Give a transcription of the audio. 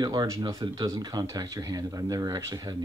It large enough that it doesn't contact your hand, and I've never actually had any.